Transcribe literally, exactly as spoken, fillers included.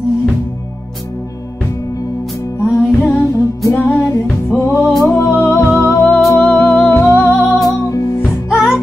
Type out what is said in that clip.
I am a blooded fool. I